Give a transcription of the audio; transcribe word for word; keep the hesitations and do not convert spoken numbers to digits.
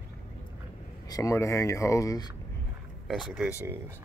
Somewhere to hang your hoses. That's what this is.